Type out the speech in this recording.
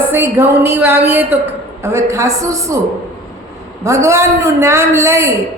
ઘઉં નહીં વાવીએ તો હવે ખાશું શું? ભગવાનનું નામ લઈ.